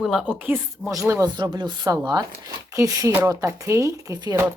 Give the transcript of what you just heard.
Окіс, можливо, зроблю салат. Кефір отакий, кефір.